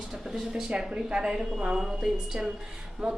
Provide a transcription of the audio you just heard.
আপনাদের সাথে শেয়ার করি। কারা এরকম আমার মতো ইনস্ট্যান্ট।